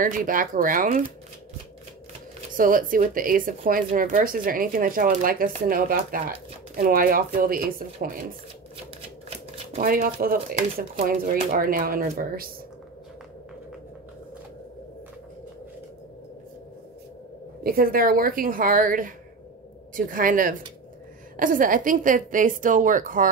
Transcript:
Energy back around. So let's see what the Ace of Coins in reverse is, or anything that y'all would like us to know about that and why y'all feel the Ace of Coins. Why do y'all feel the Ace of Coins where you are now in reverse? Because they're working hard to kind of, as I said, I think that they still work hard.